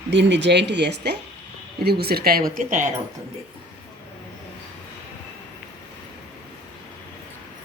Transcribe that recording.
దీన్ని జాయింట్ చేస్తే ఇది ఉసిరికాయ ఒత్తి తయారవుతుంది.